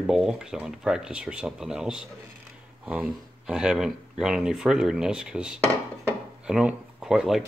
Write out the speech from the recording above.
Bowl because I wanted to practice for something else. I haven't gone any further than this because I don't quite like